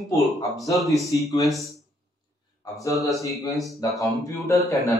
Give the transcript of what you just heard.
Simple. Observe the sequence. Observe the sequence. The computer can